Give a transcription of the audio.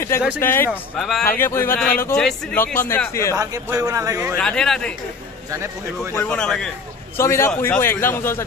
এতিয়া good night, ভালকে পঢ়িবা তোমালোকো, লগ পাম নেক্সট ইয়েৰ। ভালকে পঢ়িব নালাগে। ৰাধে ৰাধে। জানে পঢ়িব নালাগে। চব এতিয়া পঢ়িব, এক্সাম ওচৰ।